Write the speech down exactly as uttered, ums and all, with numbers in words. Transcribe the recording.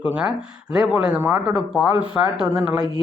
இருக்குங்க. அதே போல் இந்த மாட்டோட பால் ஃபேட் வந்து நல்லா.